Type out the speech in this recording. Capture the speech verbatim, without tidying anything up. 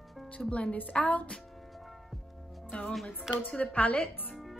To blend this out. So let's go to the palette.